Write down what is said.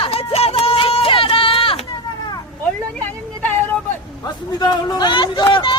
해체하라! 언론이 아닙니다, 여러분. 맞습니다. 언론 아닙니다.